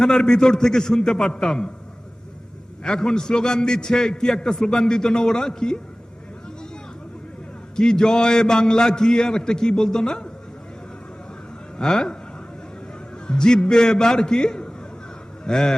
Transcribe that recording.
জেলখানার ভিতর থেকে শুনতে পারতাম। এখন স্লোগান দিচ্ছে, কি একটা স্লোগান দিত না ওরা, কি কি জয় বাংলা, কি আর একটা কি বলতো না, হ্যাঁ, জিতবে এবার কি, হ্যাঁ।